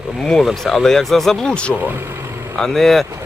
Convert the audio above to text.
Молимося, але як за заблудшого, а не.